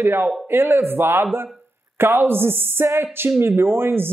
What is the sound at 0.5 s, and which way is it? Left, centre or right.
Speech, right.